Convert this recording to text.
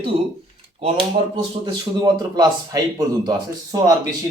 যেহেতু ক নম্বর প্রশ্নতে শুধুমাত্র +5 পর্যন্ত আছে, সো আর বেশি।